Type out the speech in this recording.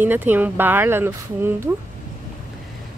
Ainda tem um bar lá no fundo.